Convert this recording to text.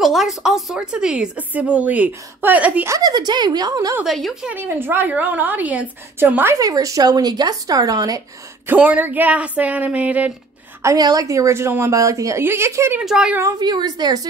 All sorts of these, Sibyl Lee. But at the end of the day, we all know that you can't even draw your own audience to my favorite show when you guest start on it, Corner Gas Animated. I mean, I like the original one, but I like the... You can't even draw your own viewers there. So